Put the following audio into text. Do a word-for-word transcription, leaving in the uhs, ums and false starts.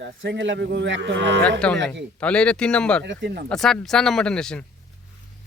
Single লাভি গরু একটাও নাই। একটাও নেই। তাহলে এটা তিন নাম্বার। এটা তিন নম্বর। আচ্ছা, চার নাম্বারটা নেছেন।